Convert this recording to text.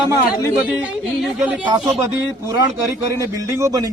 આટલી બધી ઇલીગલી કાસો બધી પુરાણ કરી કરીને બિલ્ડિંગો બની.